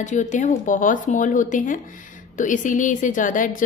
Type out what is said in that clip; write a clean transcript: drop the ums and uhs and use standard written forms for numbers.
होते हैं वो बहुत स्मॉल होते हैं, तो इसीलिए इसे ज़्यादा।